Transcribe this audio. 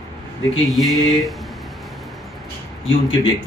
देखिए, ये उनके व्यक्ति।